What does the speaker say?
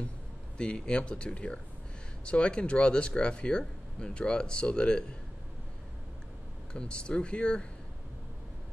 The amplitude here. So I can draw this graph here. I'm going to draw it so that it comes through here.